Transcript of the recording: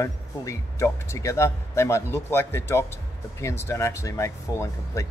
Don't fully dock together. They might look like they're docked. The pins don't actually make full and complete